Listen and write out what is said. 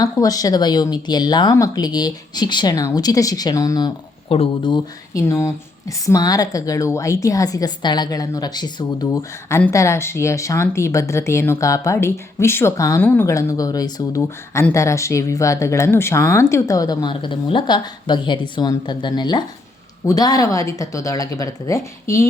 4 ವರ್ಷದ ವಯೋಮಿತಿ ಎಲ್ಲ ಮಕ್ಕಳಿಗೆ ಶಿಕ್ಷಣ, ಉಚಿತ ಶಿಕ್ಷಣವನ್ನು ಕೊಡುವುದು. ಇನ್ನು ಸ್ಮಾರಕಗಳು, ಐತಿಹಾಸಿಕ ಸ್ಥಳಗಳನ್ನು ರಕ್ಷಿಸುವುದು, ಅಂತಾರಾಷ್ಟ್ರೀಯ ಶಾಂತಿ ಭದ್ರತೆಯನ್ನು ಕಾಪಾಡಿ ವಿಶ್ವ ಕಾನೂನುಗಳನ್ನು ಗೌರವಿಸುವುದು, ಅಂತಾರಾಷ್ಟ್ರೀಯ ವಿವಾದಗಳನ್ನು ಶಾಂತಿಯುತವಾದ ಮಾರ್ಗದ ಮೂಲಕ ಬಗೆಹರಿಸುವಂಥದ್ದನ್ನೆಲ್ಲ ಉದಾರವಾದಿ ತತ್ವದೊಳಗೆ ಬರ್ತದೆ. ಈ.